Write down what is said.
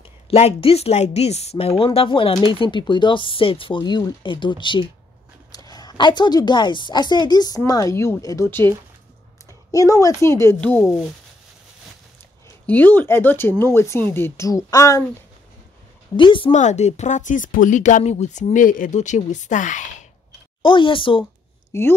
Like this, my wonderful and amazing people, e don set for Yul Edochie. I told you guys, I say this man Yul Edochie, you know wetin he dey do o. Yul Edochie know wetin he dey do, and this man dey practice polygamy with May Edochie with style. Oh yes o. Yul.